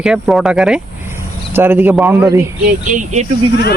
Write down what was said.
Plot আকারে, চারিদিকে boundary. এই এটুকু বিক্রি করে।